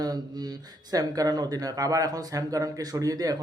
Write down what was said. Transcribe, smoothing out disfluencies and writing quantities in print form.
Sam Curran অধিনায়ক। আবার এখন স্যাম কারানকে সরিয়ে দিয়ে এখন